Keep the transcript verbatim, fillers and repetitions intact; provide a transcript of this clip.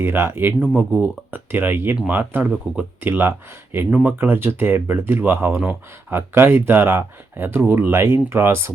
ಹೆಣ್ಣು ಮಗು ಹತ್ತಿರ ಏನು ಮಾತನಾಡಬೇಕು ಗೊತ್ತಿಲ್ಲ. ಹೆಣ್ಣು ಮಕ್ಕಳ ಜೊತೆ ಬೆಳೆದಿಲ್ವ ಅವನು? ಅಕ್ಕ ಇದ್ದಾರಾ? ಆದರೂ ಲೈನ್ ಕ್ರಾಸ್.